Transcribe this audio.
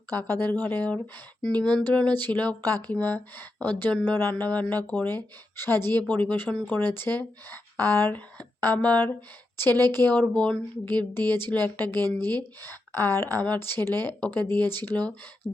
কাকাদের ঘরে ওর নিমন্ত্রণও ছিল, কাকিমা ওর জন্য রান্নাবান্না করে সাজিয়ে পরিবেশন করেছে। আর আমার ছেলেকে ওর বোন গিফট দিয়েছিল একটা গেঞ্জি, আর আমার ছেলে ওকে দিয়েছিল।